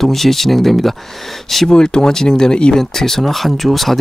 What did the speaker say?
동시에 진행됩니다. 15일 동안 진행되는 이벤트에서는 한 주 4대